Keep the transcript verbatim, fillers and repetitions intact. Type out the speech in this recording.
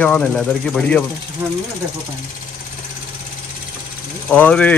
है लेदर की, बढ़िया। और।